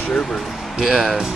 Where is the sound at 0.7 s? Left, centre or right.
Centre.